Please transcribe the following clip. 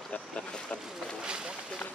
ទឹកទឹកទឹក។